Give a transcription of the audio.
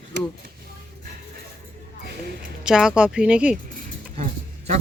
চা কফি নাকি? হ্যাঁ।